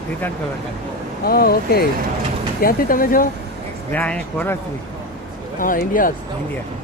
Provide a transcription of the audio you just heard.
Return કરવા. હા, okay. ક્યાંથી તમે છો? મેં અહીંયા કોરસથી. હા, ઇન્ડિયા. ઇન્ડિયા.